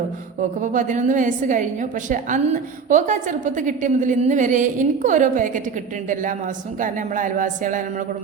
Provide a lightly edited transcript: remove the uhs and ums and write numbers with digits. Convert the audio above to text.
ഓക്കിപ്പോൾ 11 വയസ്സ് കഴിഞ്ഞു. പക്ഷെ അന്ന് ഓക്ക് ആ ചെറുപ്പത്തിൽ കിട്ടിയ മുതൽ ഇന്ന് വരെ എനിക്ക് ഓരോ പാക്കറ്റ് കിട്ടുന്നുണ്ട് എല്ലാ മാസവും. കാരണം നമ്മളെ അയൽവാസികളെ, നമ്മളെ കുടുംബ.